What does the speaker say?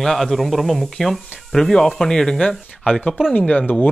அது ரொம்ப ரொம்ப முக்கியம். ப்ரிவ்யூ ஆஃப் பண்ணி எடுங்க. அதுக்கப்புறம் நீங்கள் அந்த